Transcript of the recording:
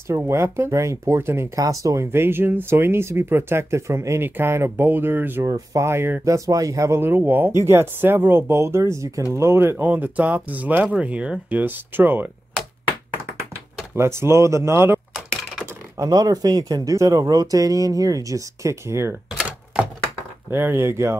Weapon, very important in castle invasions, so it needs to be protected from any kind of boulders or fire. That's why you have a little wall. You get several boulders, you can load it on the top. This lever here, just throw it. Let's load another. Another thing you can do, instead of rotating in here, you just kick here. There you go.